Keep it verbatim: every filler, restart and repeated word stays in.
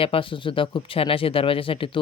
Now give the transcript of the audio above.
त्यापासून सुद्धा खूप छान असे दरवाजासाठी.